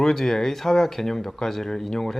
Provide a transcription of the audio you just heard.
부르디외의 사회학 개념 몇 가지를 인용을.